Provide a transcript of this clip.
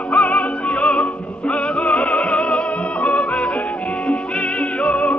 Patria, giusta nome mio.